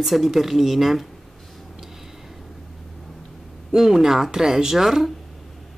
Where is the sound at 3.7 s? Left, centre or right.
Centre.